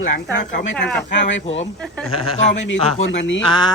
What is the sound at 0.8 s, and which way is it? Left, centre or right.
Speech, centre.